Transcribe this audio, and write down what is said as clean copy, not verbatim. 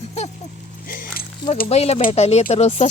बघ, बैल भेटायला येतं रोज.